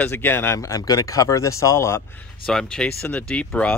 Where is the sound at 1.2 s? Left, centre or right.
Left.